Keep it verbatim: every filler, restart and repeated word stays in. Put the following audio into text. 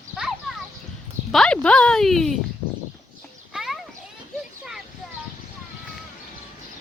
Bay bay. Bye bye. Aa, elektrik çarptı.